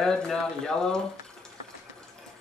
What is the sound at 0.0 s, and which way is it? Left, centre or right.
Speech, centre.